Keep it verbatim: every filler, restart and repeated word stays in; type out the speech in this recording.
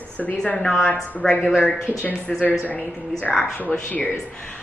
So these are not regular kitchen scissors or anything. These are actual shears.